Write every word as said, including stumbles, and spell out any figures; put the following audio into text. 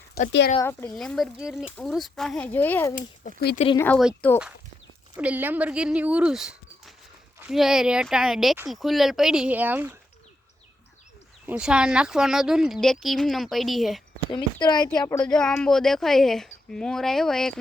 અત્યારે આપણી લેમ્બરગીરની ઉરુસ પાસે જોઈ આવી તો કૂતરી ના હોય તો. આપણી લેમ્બરગીરની ઉરુસ જય રે. અટાણે ડેકી ખુલ્લેલ પડી છે. આમ હું સાણ નાખવાનો હતું ને, ડેકી એમને પડી છે. તો મિત્રો, અહીંથી આપણો જો આંબો દેખાય છે, મોર આવ્યો એક.